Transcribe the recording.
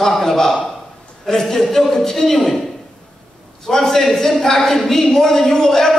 Talking about. And it's still continuing. So I'm saying it's impacted me more than you will ever.